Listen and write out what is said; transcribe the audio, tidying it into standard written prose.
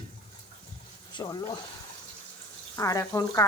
চলো, আর এখন।